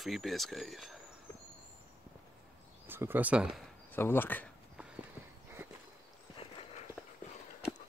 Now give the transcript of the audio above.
Three Bears Cave. Let's go closer. Let's have a look.